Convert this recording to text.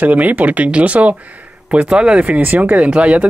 HDMI, porque incluso pues toda la definición que de entrada ya